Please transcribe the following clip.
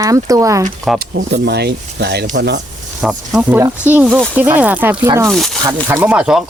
ามตัว ครับ โอ้ต้นไม้หลายแล้วพ่อเนาะ ครับ เอาขนคิงลูกที่ได้ล่ะค่ะพี่น้อง ขันมาสอง